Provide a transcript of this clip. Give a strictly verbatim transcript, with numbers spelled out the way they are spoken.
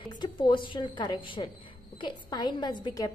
Next, postural correction. Okay, spine must be kept.